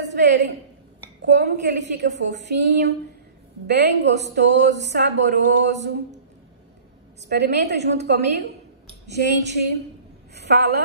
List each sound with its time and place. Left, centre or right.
1.2 s speech: right
7.2 s a woman's voice: right